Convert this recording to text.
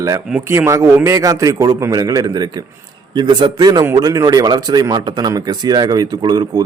முக்கியமாக ஒமேகா 3 கொழுப்பு அமிலங்கள் இருந்திருக்கு. இந்த சத்து நம் உடலினுடைய வளர்ச்சிதை மாற்றத்தை நமக்கு சீராக வைத்துக் கொள்வதற்கு.